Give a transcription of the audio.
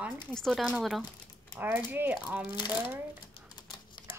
You slow down a little. RJ Omberg.